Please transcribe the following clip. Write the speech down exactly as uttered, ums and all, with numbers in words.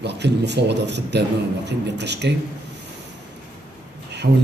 باقي المفاوضات خدامه وباقي النقاش كاين. حاولنا.